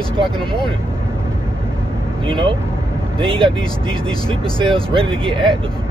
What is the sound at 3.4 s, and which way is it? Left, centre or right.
Speech, centre.